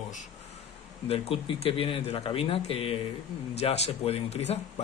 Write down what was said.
del cockpit que viene de la cabina, que ya se pueden utilizar.